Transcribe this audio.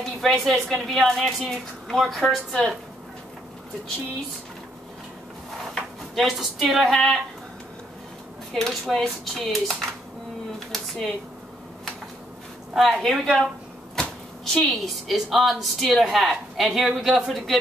Bracelet is going to be on there to more curse the cheese. There's the Steeler hat. Okay, which way is the cheese? Let's see. Alright, here we go. Cheese is on the Steeler hat. And here we go for the good.